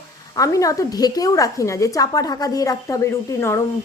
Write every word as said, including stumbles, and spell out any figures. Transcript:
আমি না অত ঢেকেও রাখি না যে চাপা ঢাকা দিয়ে রাখতে হবে রুটি নরম।